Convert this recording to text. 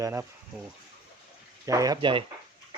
นะครับโอ้ ใหญ่ครับใหญ่